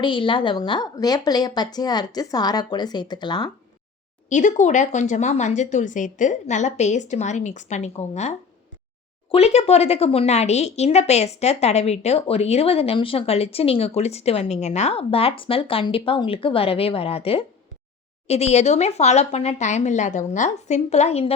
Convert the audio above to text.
இல்லாதவங்க வேப்பிலையை பச்சையாக அரைச்சி சாராக கூட சேர்த்துக்கலாம். இது கூட கொஞ்சமாக மஞ்சத்தூள் சேர்த்து நல்லா பேஸ்ட் மாதிரி மிக்ஸ் பண்ணிக்கோங்க. குளிக்க போகிறதுக்கு முன்னாடி இந்த பேஸ்ட்டை தடவிட்டு ஒரு 20 நிமிஷம் கழித்து நீங்கள் குளிச்சுட்டு வந்தீங்கன்னா பேட் ஸ்மெல் கண்டிப்பாக உங்களுக்கு வரவே வராது. இது எதுவுமே ஃபாலோ பண்ண டைம் இல்லாதவங்க சிம்பிளாக இந்த